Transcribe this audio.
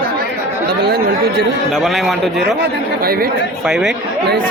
99120. 99120. 58. 58. 9.